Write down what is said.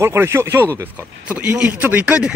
これ、兵頭ですか？ちょっと一回で。